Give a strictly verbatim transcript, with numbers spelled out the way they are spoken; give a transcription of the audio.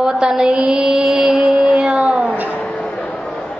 វតនី។